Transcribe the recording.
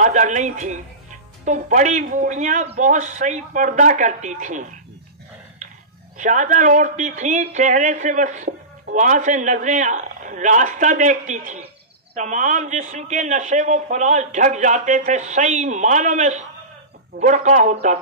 चादर नहीं थी तो बड़ी बूढ़ियाँ बहुत सही पर्दा करती थीं, चादर ओढ़ती थीं, चेहरे से बस वहाँ से नजरें रास्ता देखती थी, तमाम जिस्म के नशे वो फराज ढक जाते थे, सही मानों में बुरका होता।